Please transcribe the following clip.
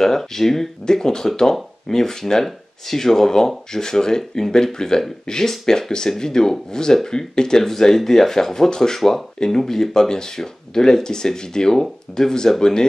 J'ai eu des contretemps, mais au final, si je revends, je ferai une belle plus-value. J'espère que cette vidéo vous a plu et qu'elle vous a aidé à faire votre choix. Et n'oubliez pas bien sûr de liker cette vidéo, de vous abonner.